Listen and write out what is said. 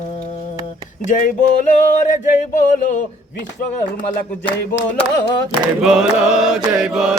జై బోలో రే జై బోలో, విశ్వకర్మలకు జై బోలో. జై బోలో జై బోలో.